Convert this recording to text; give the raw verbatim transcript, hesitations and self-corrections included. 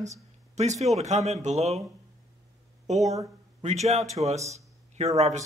Please feel to comment below or reach out to us here at Rogers.